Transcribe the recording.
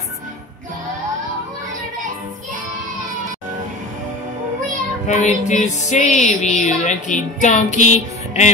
Go Wonderfest, yay! We are coming to save you, Donkey Donkey, and